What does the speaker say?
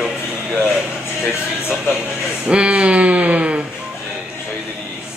이렇게가 될 수 있었다고 생각해요. 이제 저희들이.